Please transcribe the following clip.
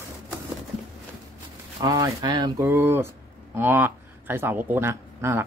I am Groot อ๋อ ใช้สาวกกูนะ น่ารัก